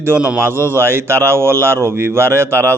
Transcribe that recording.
নমাজও যাই, তারা ওলা রবিবারে তারা।